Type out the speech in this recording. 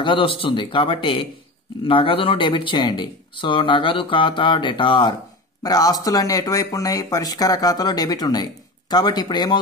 నగదు వస్తుంది కాబట్టి నగదును డెబిట్ చేయండి. సో నగదు ఖాతా డెటార్. మరి ఆస్తులన్నీ ఎటువైపు ఉన్నాయి? పరిష్కార ఖాతాలో డెబిట్ ఉన్నాయి. కాబట్టి ఇప్పుడు ఏమవుతుంది?